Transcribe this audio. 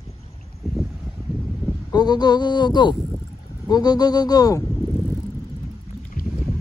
Go, go, go, go, go, go. Go, go, go, go, go.